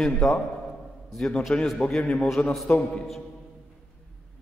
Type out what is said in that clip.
Zjednoczenie z Bogiem nie może nastąpić.